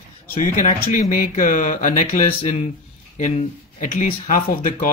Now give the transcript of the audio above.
So you can actually make a necklace in at least half of the cost.